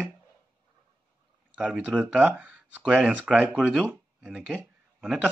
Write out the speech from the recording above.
তাৰ ভিতৰত এটা স্কুৱেৰ ইনস্ক্ৰাইব কৰি দিওঁ এনেকৈ, মানে এটা।